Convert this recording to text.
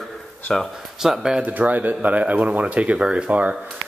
So it's not bad to drive it, but I wouldn't want to take it very far.